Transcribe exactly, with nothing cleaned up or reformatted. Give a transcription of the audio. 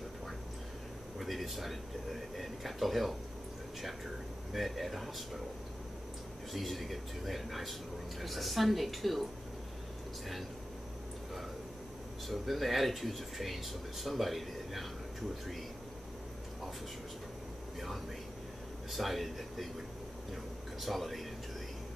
The point where they decided, uh, and Capitol Hill uh, chapter met at a hospital. It was easy to get to. They had a nice little room. It was a Sunday too. And uh, so then the attitudes have changed so that somebody down, uh, two or three officers beyond me, decided that they would, you know, consolidate into the